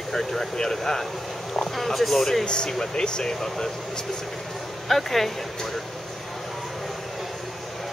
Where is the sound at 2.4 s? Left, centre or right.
Left.